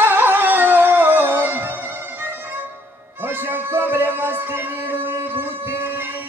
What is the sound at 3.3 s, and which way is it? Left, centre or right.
Music, right.